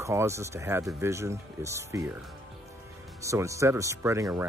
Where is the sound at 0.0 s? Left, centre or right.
Centre.